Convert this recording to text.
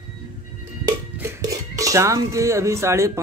शाम के अभी 5:30।